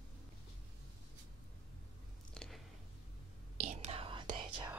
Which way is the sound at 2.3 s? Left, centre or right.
Centre.